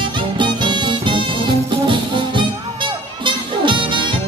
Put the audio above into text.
(no speech)